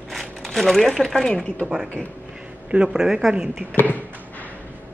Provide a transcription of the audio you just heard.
Se lo voy a hacer calientito para que lo pruebe calientito.